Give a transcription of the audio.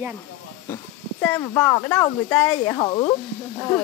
Sao mà vò cái đầu người ta vậy hử?